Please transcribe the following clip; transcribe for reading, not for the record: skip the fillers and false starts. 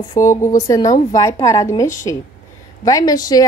Fogo, você não vai parar de mexer. Vai mexer.